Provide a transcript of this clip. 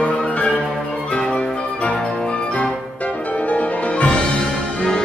(no speech)